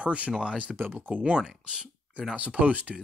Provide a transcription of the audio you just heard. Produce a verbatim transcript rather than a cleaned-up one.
Personalize the biblical warnings. They're not supposed to.